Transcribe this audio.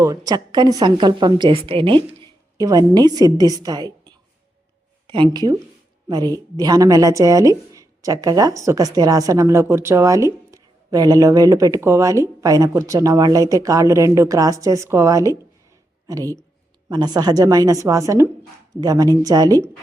చక్కని సంకల్పం చేస్తేనే ఇవన్నీ సిద్ధిస్తాయి. Thank you. మరి ధ్యానం ఎలా చేయాలి? చక్కగా సుఖస్థిరాసనంలో కూర్చోవాలి. వేళ్లలో వేళ్ళు పెట్టుకోవాలి. పైన కూర్చున్న వాళ్ళైతే కాళ్ళు రెండు క్రాస్ చేసుకోవాలి. మరి మన సహజమైన శ్వాసను గమనించాలి.